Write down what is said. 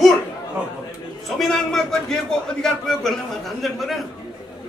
संविधानमा दिएको अधिकार प्रयोग गर्न उहाँ जान्दैन परेन।